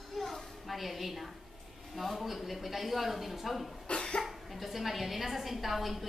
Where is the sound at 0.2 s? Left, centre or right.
Centre.